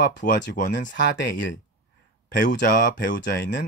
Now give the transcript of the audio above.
부하 직원은 4대 1, 배우자와 배우자인은